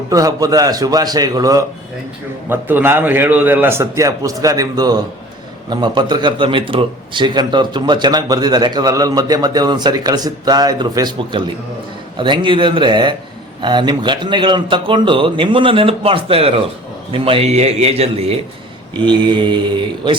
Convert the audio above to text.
ಹುಟ್ಟುಹಬ್ಬದ ಶುಭಾಶಯಗಳು. Thank you. ಮತ್ತು ನಾನು ಹೇಳುವುದೆಲ್ಲ ಸತ್ಯ ಪುಸ್ತಕ ನಿಮ್ಮದು ನಮ್ಮ ಪತ್ರಕರ್ತ ಮಿತ್ರರು ಶ್ರೀಕಂಠ ಅವರು ತುಂಬ ಚೆನ್ನಾಗಿ ಬರೆದಿದ್ದಾರೆ. ಯಾಕಂದ್ರೆ ಅಲ್ಲಲ್ಲಿ ಮಧ್ಯೆ ಮಧ್ಯೆ ಒಂದೊಂದು ಸರಿ ಕಳಿಸುತ್ತಾ ಇದ್ರು ಫೇಸ್ಬುಕ್ಕಲ್ಲಿ. ಅದು ಹೆಂಗಿದೆ ಅಂದರೆ, ನಿಮ್ಮ ಘಟನೆಗಳನ್ನು ತಕ್ಕೊಂಡು ನಿಮ್ಮನ್ನು ನೆನಪು ಮಾಡಿಸ್ತಾ ಇದ್ದಾರೆ ಅವರು. ನಿಮ್ಮ ಈ ಏಜಲ್ಲಿ ಈ ವಯಸ್ಸು.